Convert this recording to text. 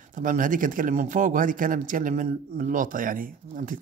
طبعا هذيك نتكلم من فوق وهذه كان بنتكلم من اللوطه يعني.